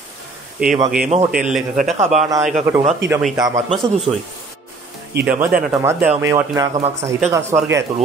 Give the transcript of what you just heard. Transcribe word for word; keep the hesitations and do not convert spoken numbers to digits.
ඒ වගේම හොටෙල් එකකට කබානා එකකට වුණත් ඉඩම ඉතාමත්ම සුදුසුයි. ඉඩම දැනටමත් දැවමේ වටිනාකමක් සහිත ගස් වර්ග ඇතුළු.